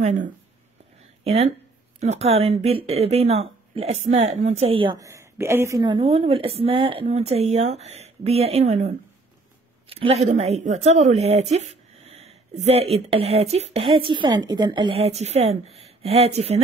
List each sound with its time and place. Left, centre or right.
0.0 s speech: right